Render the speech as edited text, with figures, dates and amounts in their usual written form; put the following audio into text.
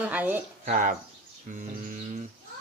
ให้ ครับ อืม